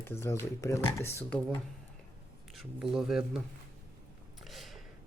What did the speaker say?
Зразу і прилад десь сюди, щоб було видно.